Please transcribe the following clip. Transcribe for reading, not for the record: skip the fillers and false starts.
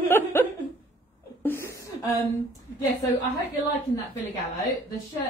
Yeah, so I hope you're liking that Vilagallo. The shirt